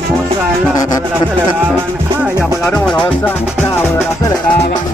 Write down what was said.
Hermosa, la boda la celebraban, allá por la Rumorosa, la boda la celebraban.